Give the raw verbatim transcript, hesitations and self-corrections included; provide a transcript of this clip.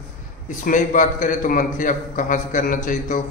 इसमें ही बात करें तो मंथली आपको कहाँ से करना चाहिए, तो।